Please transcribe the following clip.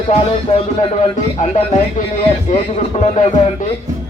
College చదువుతున్నటువంటి under 19 years age group లో ఉన్నటువంటి.